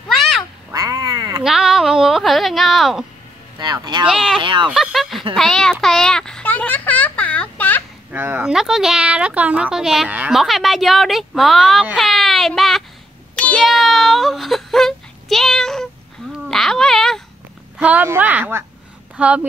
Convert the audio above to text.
Wow. Wow. Ngon không? Mọi người thử là ngon không? Sao, thấy không? Yeah. Thấy không? The the. Nó có ga đó con, nó có ga. 1 2 3 vô đi. 1 2 3 vô. Chan. Đã quá ha. Thơm quá à. Thơm.